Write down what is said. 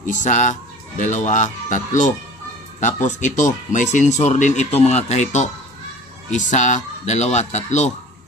Isa, dalawa, tatlo. Tapos ito, may sensor din ito mga kahito. Isa, dalawa, tatlo.